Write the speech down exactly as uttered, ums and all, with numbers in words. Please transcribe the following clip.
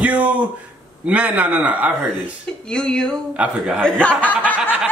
You, man, no, no, no. I've heard this. You, you. I forgot how you go.